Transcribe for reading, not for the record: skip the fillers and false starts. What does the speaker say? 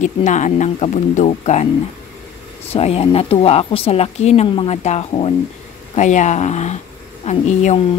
Gitnaan ng kabundukan. So ayan, natuwa ako sa laki ng mga dahon. Kaya ang iyong